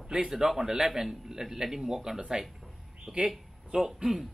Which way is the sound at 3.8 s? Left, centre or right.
Centre.